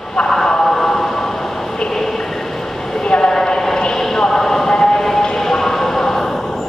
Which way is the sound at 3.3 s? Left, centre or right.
Centre.